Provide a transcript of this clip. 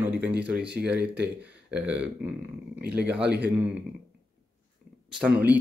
Di venditori di sigarette illegali che stanno lì.